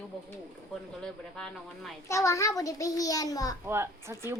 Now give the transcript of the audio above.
บ่ฮู้ทุกคนก็เลยบ่ได้พาน้องวันใหม่ แต่ว่าเฮาบ่ได้ไปเฮียนบ่ เพราะว่าสาวจิ๋ว